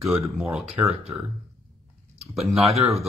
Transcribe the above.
good moral character. But neither of